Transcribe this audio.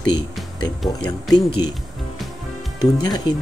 Tembok yang tinggi. Dunia.